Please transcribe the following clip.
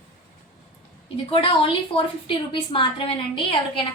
ఇది కూడా only 450 rupees మాత్రమేనండి. ఎవరికైనా.